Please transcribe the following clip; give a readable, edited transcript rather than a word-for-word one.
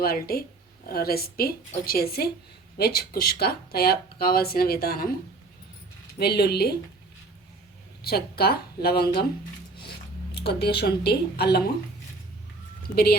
ఇవాల్టి రెసిపీ వచ్చేసి వెజ్ కుష్కా. తయారు కావాల్సిన విధానం: వెల్లుల్లి, చెక్క, లవంగం, కొద్దిగా శొంఠి, అల్లము, బిర్యానీ.